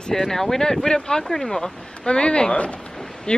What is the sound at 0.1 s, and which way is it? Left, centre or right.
Speech, centre.